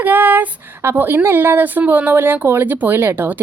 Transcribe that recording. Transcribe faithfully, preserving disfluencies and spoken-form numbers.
Guys, അപ്പോൾ ഇന്ന് എല്ലാ ദിവസവും പോകുന്ന പോലെ ഞാൻ കോളേജിൽ പോയില്ല കേട്ടോ.